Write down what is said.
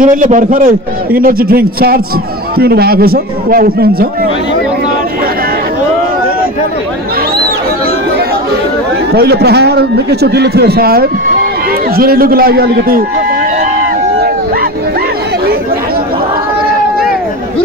जुरेलीले भर्खरै energy drink charge पिउनु भएको छ, वा उठ्नुहुन्छ। पहिलो प्रहार निकै चोटिलो थियो सायद जुरेलीको लागि अलिकति।